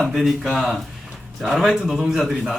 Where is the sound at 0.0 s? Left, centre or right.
Centre.